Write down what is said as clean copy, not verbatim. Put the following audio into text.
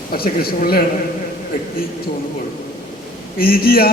പക്ഷെ കൃഷ്ണപിള്ളയാണ് വ്യക്തി ചുവന്നു പോയത്. PG.